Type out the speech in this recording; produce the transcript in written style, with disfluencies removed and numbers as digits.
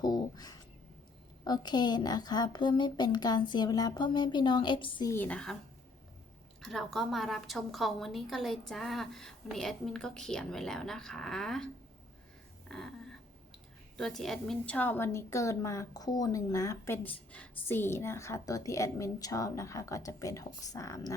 คู่ โอเคนะคะ เพื่อไม่เป็นการเสียเวลาพ่อแม่พี่น้อง FC นะคะ เราก็มารับชมของวันนี้กันเลยจ้า วันนี้แอดมินก็เขียนไว้แล้วนะคะ ตัวที่แอดมินชอบวันนี้เกินมาคู่หนึ่งนะ เป็น 4 นะคะ ตัวที่แอดมินชอบนะคะ ก็จะเป็น 63 นะ